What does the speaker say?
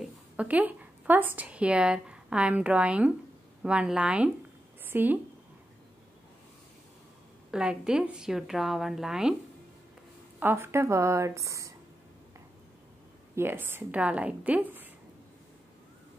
Okay, first here I am drawing one line. See, like this you draw one line. Afterwards, yes, draw like this.